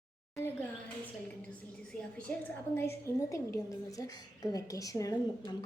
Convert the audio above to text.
Hello guys, welcome to CGC Officials. അപ്പം guys, ഇന്നത്തെ video എന്താണെന്ന് വെച്ചാൽ നമുക്ക് വെക്കേഷനാണ്. നമുക്ക്.